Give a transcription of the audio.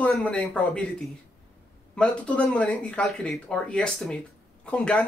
Mo na yung probability, matutunan mo na yung i-calculate or i-estimate kung gaano